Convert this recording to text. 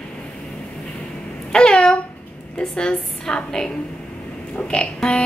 Hello, this is happening. Okay. I